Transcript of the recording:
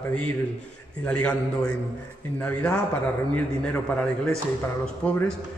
Pedir el aligando en Navidad, para reunir dinero para la iglesia y para los pobres.